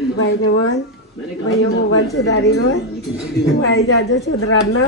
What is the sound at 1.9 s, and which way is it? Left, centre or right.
Speech, left.